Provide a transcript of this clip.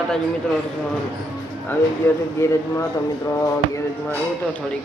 માતાજી મિત્રો, આવી ગયો છું ગેરેજમાં. તો મિત્રો, ગેરેજમાં આવ્યો તો થોડીક.